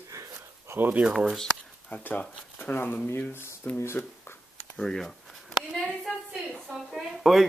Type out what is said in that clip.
Hold your horse. I have to turn on the music. Here we go. You know, okay? Wait.